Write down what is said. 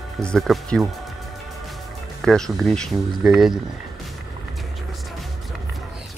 Закоптил кашу гречневую с говядиной.